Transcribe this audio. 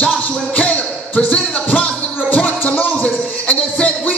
Joshua and Caleb presented a positive report to Moses, and they said, we